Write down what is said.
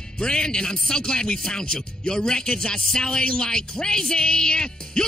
Brandon, I'm so glad we found you. Your records are selling like crazy. You